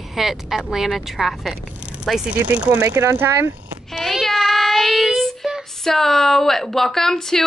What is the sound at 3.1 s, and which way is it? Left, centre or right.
Speech, right.